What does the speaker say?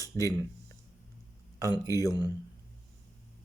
Din ang iyong.